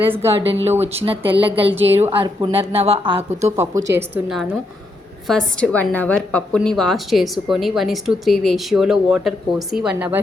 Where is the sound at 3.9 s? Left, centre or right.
Centre.